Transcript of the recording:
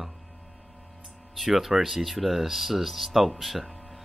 去过土耳其，去了4到5次。